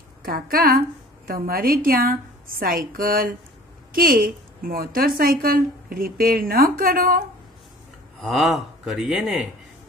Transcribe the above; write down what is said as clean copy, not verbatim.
કાકા, તમારે ત્યાં સાયકલ કે મોટરસાયકલ રિપેર ન કરો? હા, કરીએ ને.